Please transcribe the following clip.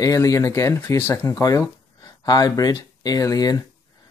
Alien again for your second coil, hybrid, alien.